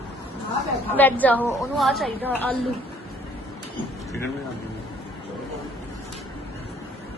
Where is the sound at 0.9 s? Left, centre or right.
Centre.